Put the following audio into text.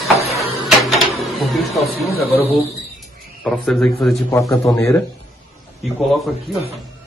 Cortei os calcinhos, agora eu vou para finalizar aqui fazer tipo uma cantoneira. E coloco aqui, ó.